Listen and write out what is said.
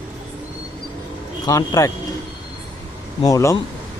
Contract மூலம்.